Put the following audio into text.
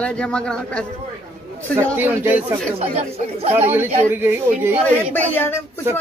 जमा करान पैसे। सख्ती होनी चाहिदी, सख्त। साढ़ी जेह्ड़ी चोरी गेई, ओह् गेई। भैया ने।